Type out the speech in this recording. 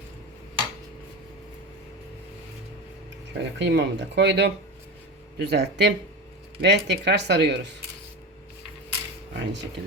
Şöyle kıymamı da koydum. Düzelttim. Ve tekrar sarıyoruz. Aynı şekilde.